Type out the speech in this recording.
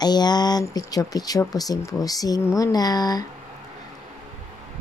Ayan, picture-picture, pusing-pusing muna.